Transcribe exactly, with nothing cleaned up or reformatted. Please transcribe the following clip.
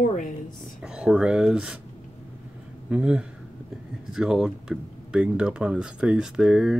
Juarez. Juarez. He's all banged up on his face there.